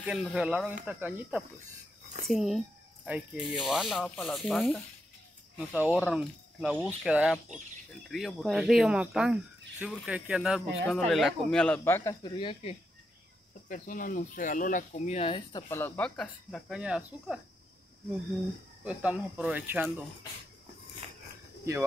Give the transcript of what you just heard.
Que nos regalaron esta cañita, pues. Sí. Hay que llevarla, ¿va? Para las vacas. Nos ahorran la búsqueda allá por el río. Porque por el río Mapán. Sí, porque hay que andar buscándole la comida a las vacas, pero ya que esta persona nos regaló la comida esta para las vacas, la caña de azúcar. Pues estamos aprovechando.